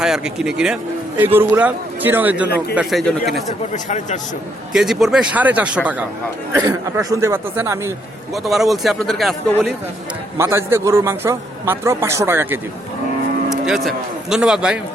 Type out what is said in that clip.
আর কি কিনে কিনে এই গরুগুলা চিরঙের জন্য, ব্যবসায়ীর জন্য কিনেছে। 450। কেজি পড়বে 450 টাকা। আপনারা শুনতে পাচ্ছেন, আমি গতবারও বলছি আপনাদেরকে, আজকেও বলি, মাতাজিতে গরুর মাংস মাত্র 500 টাকা কেজি। ঠিক আছে, ধন্যবাদ ভাই।